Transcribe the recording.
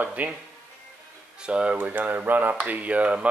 Plugged in, so we're going to run up the